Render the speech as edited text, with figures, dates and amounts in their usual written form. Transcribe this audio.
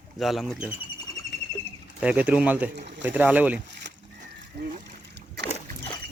झाला गुतलेलं काय काहीतरी उमालतंय, काहीतरी आलंय बोली.